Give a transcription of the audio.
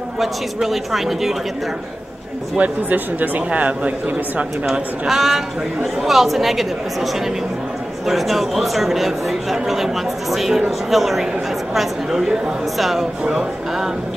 What she's really trying to do to get there. What position does he have? Like he was talking about, like suggestions. Well, it's a negative position. I mean, there's no conservative that really wants to see Hillary as president. So.